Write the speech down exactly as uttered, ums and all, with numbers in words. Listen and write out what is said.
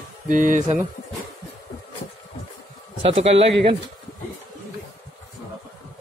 Di sana. Satu kali lagi kan?